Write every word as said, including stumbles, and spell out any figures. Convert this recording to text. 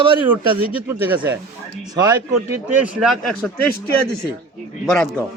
বাড়ি রোডটা যে ইজ্জতপুর থেকে গেছে, ছয় কোটি তেইশ লাখ একশো তেইশ টাকা দিছে বরাদ্দ।